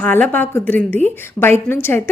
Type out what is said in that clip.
చాలా బాగా కుదిరింది. బయట నుంచి అయితే.